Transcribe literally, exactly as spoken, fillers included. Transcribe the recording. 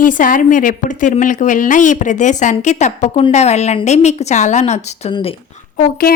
ఈసారి మీరు ఎప్పుడు తిరుమలకి వెళ్ళినా ఈ ప్రదేశానికి తప్పకుండా వెళ్ళండి, మీకు చాలా నచ్చుతుంది. ఓకే.